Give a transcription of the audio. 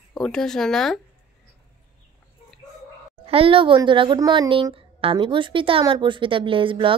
উঠো সোনা। হ্যালো বন্ধুরা, গুড মর্নিং। আমি পুষ্পিতা, আমার পুষ্পিতা ভিলেজ ব্লগ।